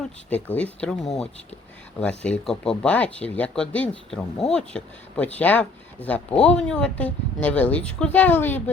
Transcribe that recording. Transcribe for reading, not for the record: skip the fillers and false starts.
Текли струмочки. Василько побачив, як один струмочок почав заповнювати невеличку заглибину.